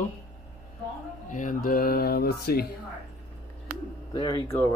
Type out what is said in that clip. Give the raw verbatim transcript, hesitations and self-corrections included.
And uh, let's see. There you go.